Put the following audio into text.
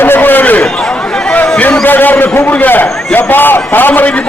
கூடாது. திமுக காரனை கூப்பிடுங்க. எப்பா தாமரைக்கு.